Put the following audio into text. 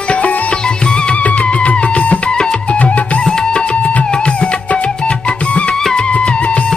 (no speech)